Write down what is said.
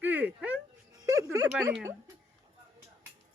എന്തൊട്ട് പണിയാണ്.